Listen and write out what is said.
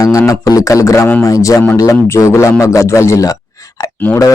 రంగన్న పులికల్ గ్రామం, ఐజా మండలం, జోగులాంబ గద్వాల జిల్లా. మూడవ.